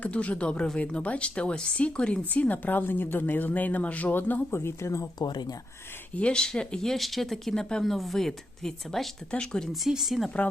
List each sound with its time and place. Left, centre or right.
0.0 s speech: left
2.3 s a woman's voice: left
4.5 s speech: left
6.1 s speech: centre
6.8 s speech: centre
9.3 s speech: centre
9.9 s speech: centre
10.2 s speech: left